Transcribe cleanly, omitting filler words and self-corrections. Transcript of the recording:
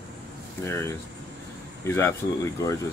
There he is. He's absolutely gorgeous.